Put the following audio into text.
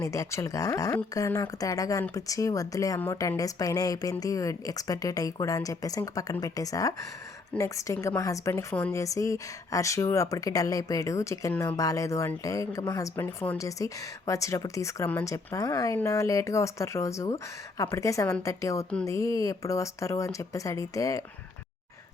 ఇది యాక్చువల్గా. ఇంకా నాకు తేడాగా అనిపించి వద్దులే అమ్మో 10 డేస్ పైనే అయిపోయింది ఎక్స్పైర్ డేట్ అయ్యి కూడా అని చెప్పేసి ఇంకా పక్కన పెట్టేసా. నెక్స్ట్ ఇంకా మా హస్బెండ్కి ఫోన్ చేసి, హర్షు అప్పటికి డల్ అయిపోయాడు చికెన్ బాగాలేదు అంటే, ఇంకా మా హస్బెండ్కి ఫోన్ చేసి వచ్చేటప్పుడు తీసుకురమ్మని చెప్పా. ఆయన లేట్గా వస్తారు రోజు, అప్పటికే 7:30 అవుతుంది, ఎప్పుడు వస్తారు అని చెప్పేసి అడిగితే.